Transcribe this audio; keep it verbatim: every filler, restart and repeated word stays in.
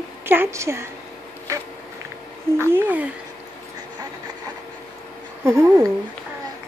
Gotcha. Yeah. Ooh.